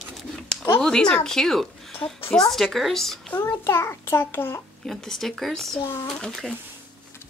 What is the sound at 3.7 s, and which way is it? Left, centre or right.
Speech, left.